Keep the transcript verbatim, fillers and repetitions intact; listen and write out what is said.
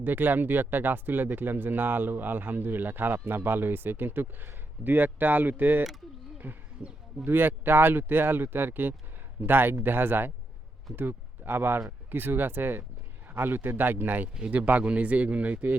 দেখলাম দুই একটা গাছ তুলে দেখলাম যে না, আলু আলহামদুলিল্লাহ খারাপ না, ভালো হয়েছে। কিন্তু দুই একটা আলুতে দুই একটা আলুতে আলুতে আর কি দাগ দেখা যায়, কিন্তু আবার কিছু গাছে আলুতে দাগ নাই। এই যে বাগুন, এই যে এগুলো।